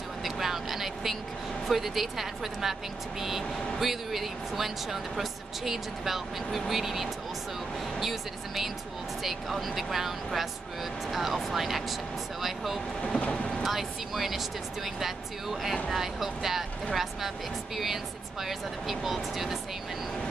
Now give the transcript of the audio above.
On the ground. And I think for the data and for the mapping to be really, really influential in the process of change and development, we really need to also use it as a main tool to take on the ground, grassroots, offline action. So I hope I see more initiatives doing that too, and I hope that the HarassMap experience inspires other people to do the same and